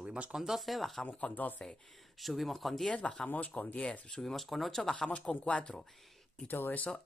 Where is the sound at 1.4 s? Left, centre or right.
Left.